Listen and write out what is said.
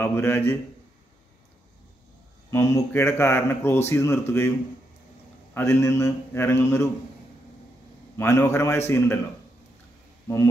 ബാബുരാജ് മമ്മൂക്കയുടെ കാറിനെ ക്രോസ് ചെയ്ത് നിർത്തുകയും അതിൽ നിന്ന് ഇറങ്ങുന്നൊരു മനോഹരമായ സീനുണ്ടല്ലോ.